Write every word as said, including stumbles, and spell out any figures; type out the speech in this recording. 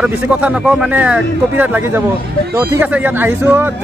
আৰু বেছি কথা নকওঁ, মানে কপিৰাইট লাগি যাব। তো ঠিক আছে, ইয়াত আহিছোঁ।